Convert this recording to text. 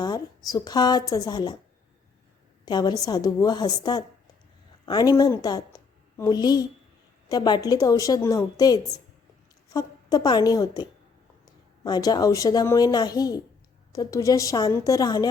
सुखाचा झाला. त्यावर साधूबुवा हसतात आणि म्हणतात, मुली, त्या बाटलीत औषध नव्हतेच, फक्त पाणी होते. माझ्या औषधामुळे नाही, तर तुझ्या शांत राहण्या.